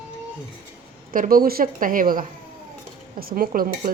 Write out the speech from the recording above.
तर बघू शकता, हे बघा, असं मोकळं मोकळं.